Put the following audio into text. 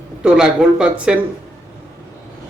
তোলা গোল্ড পাচ্ছেন।